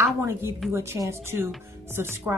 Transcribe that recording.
I want to give you a chance to subscribe.